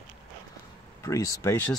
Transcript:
Pretty spacious.